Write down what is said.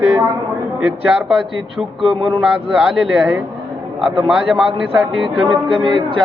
एक 4-5 इच्छुक म्हणून आज आलेले आहे. आता माझ्या मागणीसाठी कमीत कमी एक